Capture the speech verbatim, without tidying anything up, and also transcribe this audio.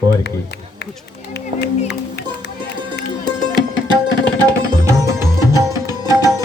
వారికి.